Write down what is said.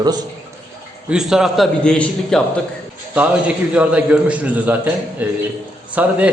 Üst tarafta bir değişiklik yaptık. Daha önceki videolarda görmüşsünüzdür zaten. Sarı.